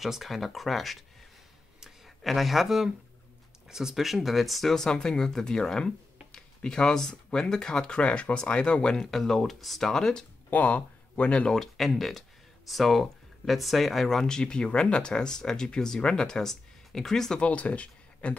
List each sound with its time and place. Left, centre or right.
0.0 s speech: centre
1.8 s a sound: centre
3.6 s speech: centre
10.5 s speech: left
11.5 s speech: centre
17.4 s speech: left